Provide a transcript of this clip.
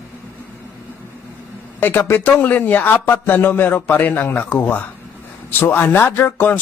Ikapitong linya, apat na numero pa rin ang nakuha. So another.